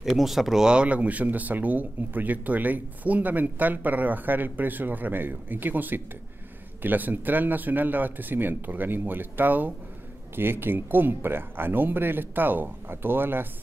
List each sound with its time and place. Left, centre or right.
0.0 s speech: centre; by 13.5 s right